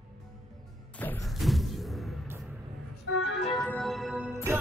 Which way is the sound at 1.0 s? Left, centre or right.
Centre.